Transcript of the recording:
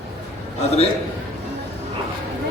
ಆದರೆ.